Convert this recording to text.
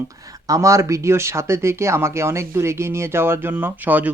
আমার ভিডিওর সাথে থেকে আমাকে অনেক দূর এগিয়ে নিয়ে যাওয়ার জন্য সহযোগিতা।